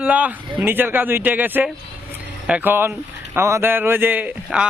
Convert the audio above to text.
নিচের কাজ উঠে গেছে। এখন আমাদের ওই যে।